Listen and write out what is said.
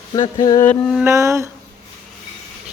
นะเธอนะ